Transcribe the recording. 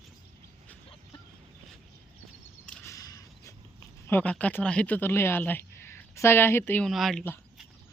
हो का, कचरा इथं तर लय आलाय, सगळा इथं येऊन आडला.